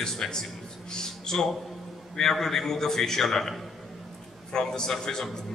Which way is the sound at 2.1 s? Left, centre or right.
Centre.